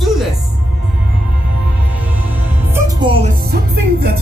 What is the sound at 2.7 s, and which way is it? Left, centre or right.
Music, centre.